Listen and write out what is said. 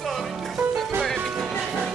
Sorry.